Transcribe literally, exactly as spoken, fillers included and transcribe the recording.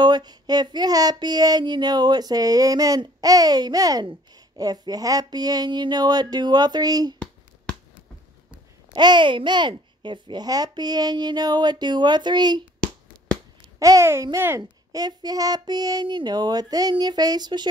It. If you're happy and you know it, say amen. Amen. If you're happy and you know it, do all three. Amen. If you're happy and you know it, do all three. Amen. If you're happy and you know it, then your face will show.